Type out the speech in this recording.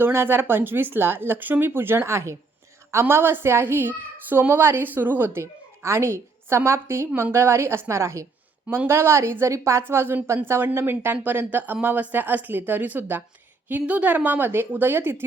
2025ला लक्ष्मीपूजन आहे. अमावस्या ही सोमवारी सुरू होते आणि समाप्ती मंगळवारी असणार आहे. मंगळवारी जरी 5 वाजून 55 मिनिटांपर्यंत अमावस्या असली तरीसुद्धा हिंदू धर्मामध्ये उदयतिथी.